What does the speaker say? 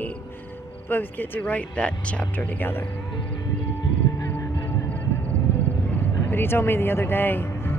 Both get to write that chapter together. But he told me the other day,